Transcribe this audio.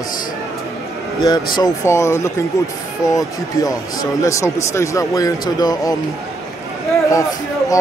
Yeah, so far looking good for QPR. So let's hope it stays that way until the half.